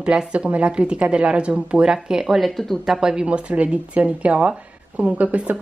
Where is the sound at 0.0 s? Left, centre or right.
Right.